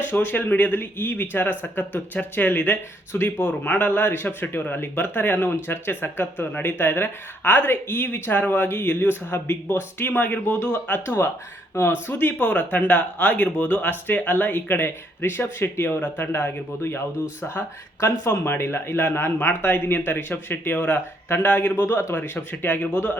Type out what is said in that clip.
Social ಮೀಡಿಯಾದಲ್ಲಿ ಈ ವಿಚಾರ ಸಖತ್ತು ಚರ್ಚೆಯಲ್ಲಿದೆ. ಸುದೀಪ್ ಅವರು ಮಾಡಲ್ಲ, ರಿಷಬ್ ಶೆಟ್ಟಿ ಅವರು ಅಲ್ಲಿಗೆ ಬರ್ತಾರೆ ಅನ್ನೋ ಒಂದು ಚರ್ಚೆ ಸಖತ್ತು ನಡೀತಾ ಇದ್ದಾರೆ. ಆದರೆ ಈ ವಿಚಾರವಾಗಿ ಎಲ್ಲಿಯೂ ಸಹ big boss team ಆಗಿರ್ಬೋದು ಅಥವಾ ಸುದೀಪ್ ಅವರ ತಂಡ ಆಗಿರ್ಬೋದು, ಅಷ್ಟೇ ಅಲ್ಲ ಈ ಕಡೆ ರಿಷಬ್ ಶೆಟ್ಟಿ ಅವರ ತಂಡ ಆಗಿರ್ಬೋದು, ಯಾವುದೂ ಸಹ ಕನ್ಫರ್ಮ್ ಮಾಡಿಲ್ಲ. ಇಲ್ಲ ನಾನು ಮಾಡ್ತಾ ಇದ್ದೀನಿ ಅಂತ ರಿಷಬ್ ಶೆಟ್ಟಿ ಅವರ ತಂಡ ಆಗಿರ್ಬೋದು ಅಥವಾ ರಿಷಬ್ ಶೆಟ್ಟಿ ಆಗಿರ್ಬೋದು.